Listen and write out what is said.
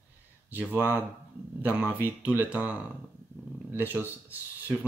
Je vois dans ma vie tout le temps les choses sur.